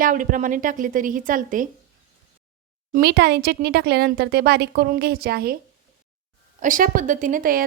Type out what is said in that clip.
आवडीप्रमाणे टाकले तरीही चालते. मीठ आणि चटणी टाकल्यानंतर ते बारीक करून घ्यायचे आहे. अशा पद्धतीने तयार.